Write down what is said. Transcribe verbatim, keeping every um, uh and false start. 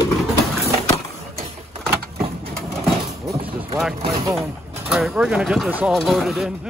Oops, just whacked my phone. All right, we're gonna get this all loaded in.